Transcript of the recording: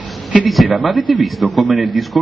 Che diceva: ma avete visto come nel discorso